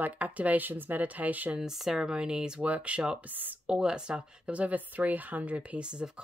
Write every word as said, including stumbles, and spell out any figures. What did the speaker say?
Like activations, meditations, ceremonies, workshops, all that stuff. There was over three hundred pieces of